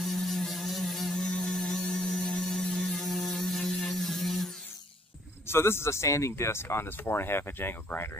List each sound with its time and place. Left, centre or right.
0.0 s a sound: centre
5.5 s speech: left
6.3 s speech: left